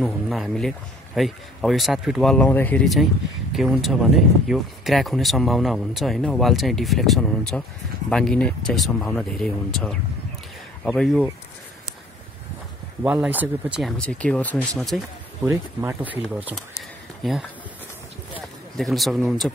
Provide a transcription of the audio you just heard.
हुन्न हामीले है। अब यो 7 फिट वाल लाउँदाखेरि चाहिँ के हुन्छ भने यो क्र्याक हुने सम्भावना हुन्छ हैन, वाल चाहिँ डिफ्लेक्सन हुन्छ, बाङ्गिने चाहिँ सम्भावना धेरै हुन्छ। अब यो वाल लगाइसकेपछि हामी चाहिँ के गर्छौँ, यसमा चाहिँ पुरै माटो फिल गर्छौँ। यहाँ देख्न सक्नुहुन्छ।